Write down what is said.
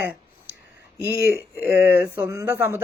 ഈ സ്വന്തം സമുദായ.